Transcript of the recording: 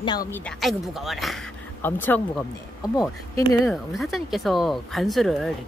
나옵니다. 아이고 무거워라. 엄청 무겁네. 어머, 얘는 우리 사장님께서 관수를.